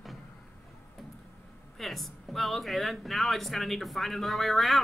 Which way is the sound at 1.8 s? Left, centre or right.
Centre.